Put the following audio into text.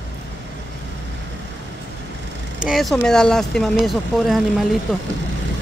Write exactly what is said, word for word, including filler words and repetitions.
Eso me da lástima a mí, esos pobres animalitos.